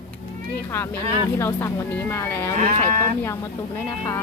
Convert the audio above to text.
นี่ค่ะ เมนูที่เราสั่งวันนี้มาแล้ว มีไข่ต้มยางมะตูมด้วยนะคะ